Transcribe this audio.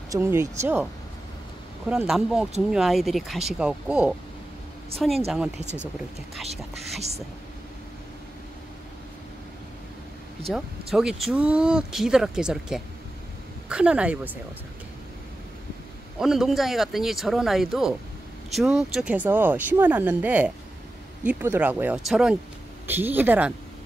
종류 있죠? 그런 남봉옥 종류 아이들이 가시가 없고 선인장은 대체적으로 이렇게 가시가 다 있어요. 그죠? 저기 쭉 기더럽게 저렇게 크는 아이 보세요. 저렇게. 어느 농장에 갔더니 저런 아이도 쭉쭉 해서 심어놨는데 이쁘더라고요. 저런 기다란.